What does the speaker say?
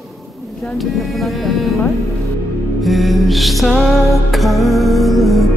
Güzel bir tapınak yaptılar. Is the color.